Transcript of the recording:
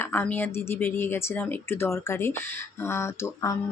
আমি আর দিদি বেরিয়ে গেছিলাম একটু দরকারে। তো।